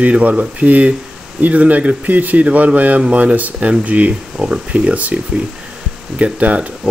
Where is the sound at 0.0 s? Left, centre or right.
Right.